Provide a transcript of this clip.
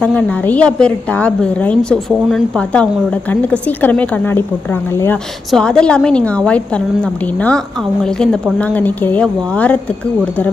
நிறையா பேர் tab, rhymes, ஃபோனுன்னு பார்த்தா அவங்களோட கண்ணுக்கு சீக்கிரமே கண்ணாடி போட்டுறாங்க இல்லையா? ஸோ அதெல்லாமே நீங்கள் அவாய்ட் பண்ணணும் அப்படின்னா அவங்களுக்கு இந்த பொன்னாங்கண்ணி கீரையை வாரத்துக்கு ஒரு தடவை.